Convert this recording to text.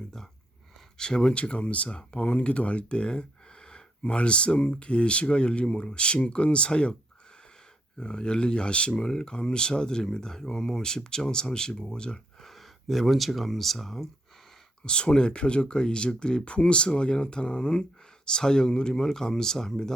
세 번째 감사, 방언기도할 때 말씀 계시가 열림으로 신권 사역 열리게 하심을 감사드립니다. 요한복음 10장 35절. 네 번째 감사, 손의 표적과 이적들이 풍성하게 나타나는 사역 누림을 감사합니다.